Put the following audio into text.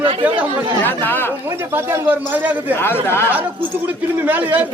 ஏன்டா? உன் மூஞ்ச பார்த்தா எனக்கு ஒரு மாதிரியா இருக்குது. ஆகுதா? அத குசு கூட திரும்பி மேல ஏறு.